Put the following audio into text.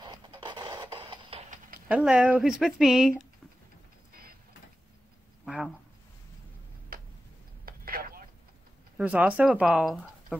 Hello, who's with me? Wow. There's also a ball.